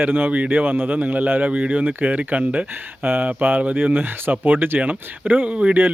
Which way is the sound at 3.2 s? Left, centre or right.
Right.